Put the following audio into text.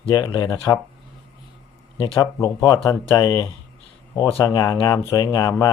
เยอะเลยนะครับ นี่ครับหลวงพ่อทันใจ โอ้สง่างามสวยงามมาก